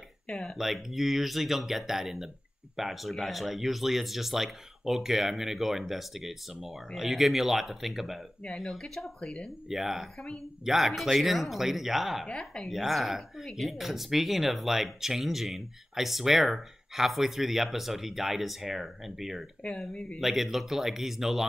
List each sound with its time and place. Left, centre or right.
0.3 s speech: centre
0.6 s speech: centre
9.2 s speech: centre
9.7 s speech: centre
12.3 s speech: centre
12.6 s speech: centre